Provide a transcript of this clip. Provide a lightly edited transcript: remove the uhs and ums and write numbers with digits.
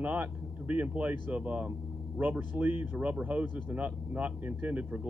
Not to be in place of rubber sleeves or rubber hoses. They're not intended for